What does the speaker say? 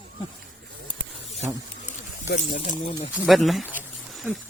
ครับ เบิ้ลเหมือนทางนู้นเลย เบิ้ลไหม